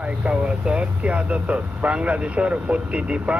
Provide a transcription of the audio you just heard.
ECOWASor kiyadotot Bangladecor fottí dipa.